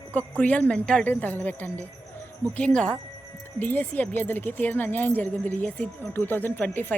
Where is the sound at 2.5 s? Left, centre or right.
Centre.